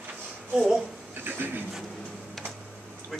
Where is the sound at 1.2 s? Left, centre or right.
Right.